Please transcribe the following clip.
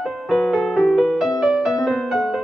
(no speech)